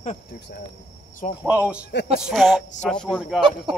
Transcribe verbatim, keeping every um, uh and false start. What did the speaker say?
Dukes of Hazzard. Swamp Close. Swamp. I swear to God. Just.